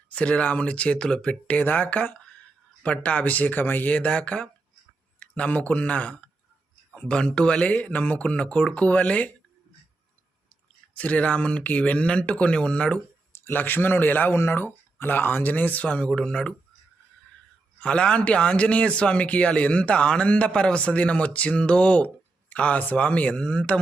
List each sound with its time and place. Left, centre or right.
0.1 s a man's voice: centre
3.9 s a man's voice: centre
10.9 s a man's voice: left
13.4 s a man's voice: left; by 16.6 s centre
17.7 s a man's voice: centre